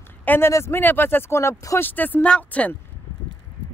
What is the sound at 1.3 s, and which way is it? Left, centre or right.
Speech, left.